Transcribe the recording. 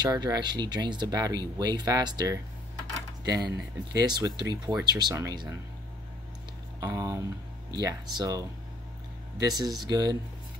Charger actually drains the battery way faster than this with 3 ports for some reason. Yeah, so this is good.